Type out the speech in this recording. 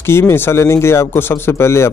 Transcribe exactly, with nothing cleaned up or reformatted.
Scheme में हिस्सा लेने के लिए आपको सबसे पहले।